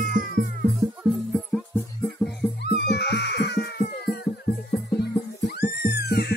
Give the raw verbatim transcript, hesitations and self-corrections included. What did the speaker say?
(no speech)